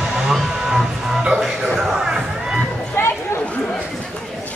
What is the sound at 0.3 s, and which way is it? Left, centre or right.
Music, centre.